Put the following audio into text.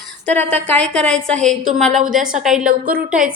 तर आता काय करायचं आहे, तुम्हाला उद्या सकाळी लवकर उठायचं.